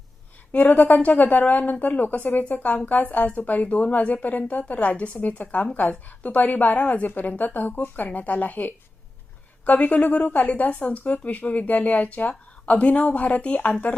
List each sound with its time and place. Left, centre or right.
0.5 s speech: left